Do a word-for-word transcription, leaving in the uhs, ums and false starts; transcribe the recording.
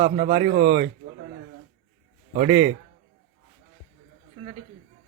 আপনার বাড়ি কই? ওডি।